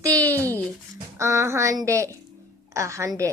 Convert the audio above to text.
100, 100.